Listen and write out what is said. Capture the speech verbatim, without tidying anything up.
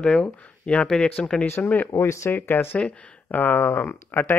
रहे हो यहाँ पे रिएक्शन कंडीशन में, वो इससे कैसे अटैक।